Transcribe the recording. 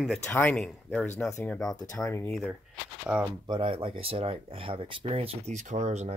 The timing, there is nothing about the timing either. But like I said, I have experience with these cars, and